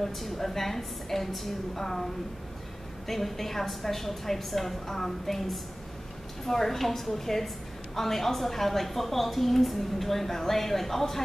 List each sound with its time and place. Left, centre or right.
0.0 s a woman's voice: centre
3.1 s a woman's voice: centre